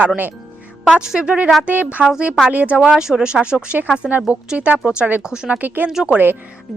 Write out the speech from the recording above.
কারণে। 5 ফেব্রুয়ারি রাতে ভারতে পালিয়ে যাওয়া স্বৈরশাসক শেখ হাসিনার বক্তৃতা প্রচারের ঘোষণাকে কেন্দ্র করে।